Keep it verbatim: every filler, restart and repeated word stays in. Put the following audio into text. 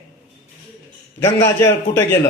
गंगाजळ कुठं गेलं?